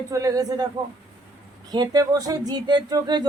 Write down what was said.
চলে গেছে দেখো, খেতে বসে জিতের চোখে।